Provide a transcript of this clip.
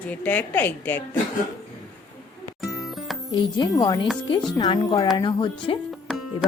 এটা একটা, এইটা একটা। এই যে গণেশকে স্নান করানো হচ্ছে। এবার।